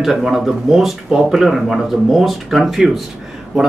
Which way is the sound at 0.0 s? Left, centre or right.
Centre.